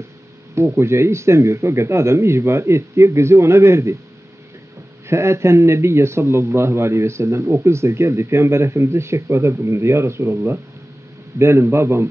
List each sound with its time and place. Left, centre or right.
0.7 s speech: right
5.0 s speech: right